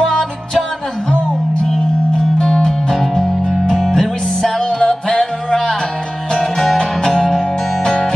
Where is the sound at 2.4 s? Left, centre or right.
Left.